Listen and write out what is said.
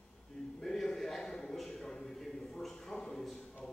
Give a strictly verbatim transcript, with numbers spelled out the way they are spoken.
The, many of the active militia companies became the first companies of